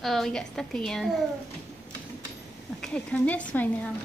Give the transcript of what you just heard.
Oh, we got stuck again. Okay, come this way now.